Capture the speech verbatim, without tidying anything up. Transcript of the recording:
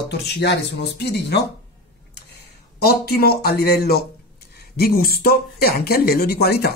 Attorcigliare su uno spiedino, ottimo a livello di gusto e anche a livello di qualità.